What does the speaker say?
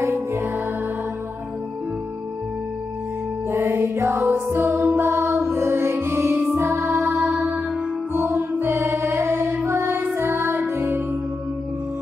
Nhà. Ngày đầu xuân bao người đi xa, cùng về với gia đình.